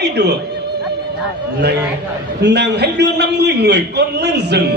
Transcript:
Được. Này, nàng hãy đưa 50 người con lên rừng.